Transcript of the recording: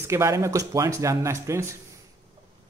इसके बारे में कुछ पॉइंट्स जानना स्टूडेंट्स।